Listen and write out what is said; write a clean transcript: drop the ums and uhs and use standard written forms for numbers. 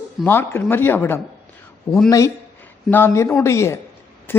market மரியாவிடம், உன்னை நான் என்னுடைய